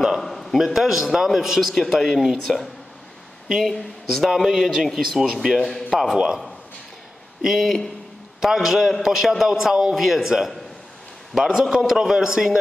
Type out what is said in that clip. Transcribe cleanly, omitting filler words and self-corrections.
My też znamy wszystkie tajemnice i znamy je dzięki służbie Pawła. I także posiadał całą wiedzę. Bardzo kontrowersyjne.